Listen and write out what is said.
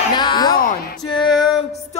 Now, 1, 2, stop.